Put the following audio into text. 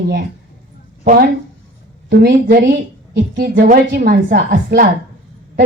आहे, पण तुम्ही जरी इतकी जवळची माणसं असलात.